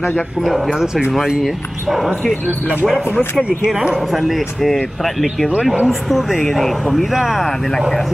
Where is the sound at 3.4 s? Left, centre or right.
Centre.